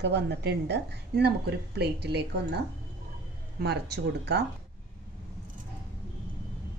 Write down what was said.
വന്നിട്ടുണ്ട്. ഇനി നമുക്കൊരു പ്ലേറ്റിലേക്കൊന്ന് മറിച്ചു കൊടുക്കാം.